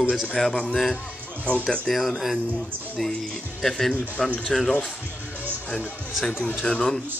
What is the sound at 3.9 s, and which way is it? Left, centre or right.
Speech, left.